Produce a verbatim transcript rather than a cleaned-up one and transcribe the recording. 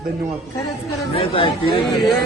धन्यवाद. खरंच खरंच.